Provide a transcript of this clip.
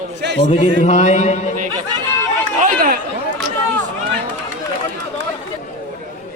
অভিজিৎ ভাই।